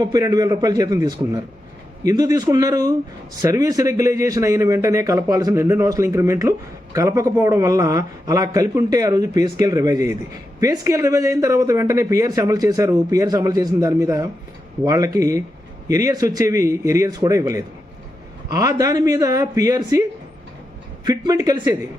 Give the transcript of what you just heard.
32,000 రూపాయల జీతం తీసుకుంటున్నారు. ఎందుకు తీసుకుంటున్నారు? సర్వీస్ రెగ్యులైజేషన్ అయిన వెంటనే కలపాల్సిన రెండు నోషనల్ ఇంక్రిమెంట్లు కలపకపోవడం వలన, అలా కలిపి ఉంటే ఆ రోజు pay scale revise అయ్యేది. Pay scale revise అయిన తర్వాత వెంటనే పిఆర్సీ అమలు చేశారు. పిఆర్సీ అమలు చేసిన దాని మీద వాళ్ళకి ఎరియర్స్ వచ్చేవి, ఎరియర్స్ కూడా ఇవ్వలేదు. ఆ దాని మీద పిఆర్సీ ఫిట్మెంట్ కలిసేది.